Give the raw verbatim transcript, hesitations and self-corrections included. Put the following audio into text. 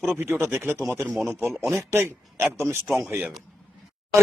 পুরো ভিডিওটা দেখলে তোমাদের মনোবল অনেকটাই একদম স্ট্রং হয়ে যাবে।